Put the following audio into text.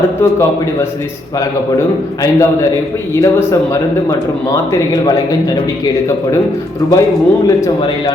மருத்துவ காப்பீடு வசதி வழங்கப்படும். ஐந்தாவது அறிவிப்பு, இலவச மருந்து மற்றும் மாத்திரைகள் வழங்க நடவடிக்கை எடுக்கப்படும். ரூபாய் 3 லட்சம் வரையிலான.